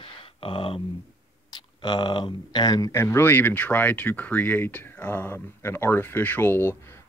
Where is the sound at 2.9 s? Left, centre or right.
Left.